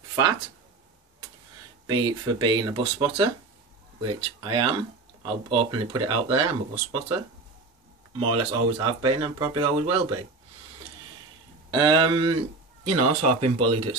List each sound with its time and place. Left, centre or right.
1.9 s speech: centre
8.2 s speech: centre
11.7 s speech: centre
12.8 s speech: right